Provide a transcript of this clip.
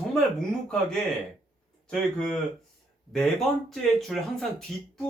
정말 묵묵하게 저희 그 네 번째 줄 항상 뒷부분.